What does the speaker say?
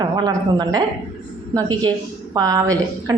വളർത്തുന്നുണ്ട്. നോക്കിക്കേ, പാവൽ.